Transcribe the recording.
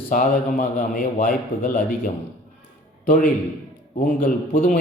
சாதகமாக அமைய வாய்ப்புகள் அதிகம். தொழில் உங்கள் புதுமை.